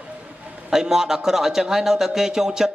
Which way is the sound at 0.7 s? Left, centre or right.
Centre.